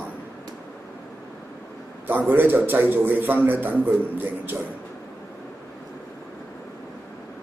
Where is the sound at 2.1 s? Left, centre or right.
Right.